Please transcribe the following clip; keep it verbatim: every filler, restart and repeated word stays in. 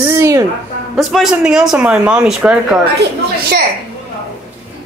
This is Yoon. Let's buy something else on my mommy's credit card. Okay, sure.